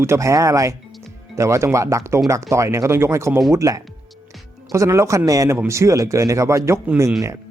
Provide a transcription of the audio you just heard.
จะแพ้อะไร แต่ว่าจังหวะดักตรงดักต่อยเนี่ยก็ต้องยกให้คมอาวุธแหละ เพราะฉะนั้นแล้วคะแนนเนี่ยผมเชื่อเหลือเกินนะครับว่ายกหนึ่งเนี่ย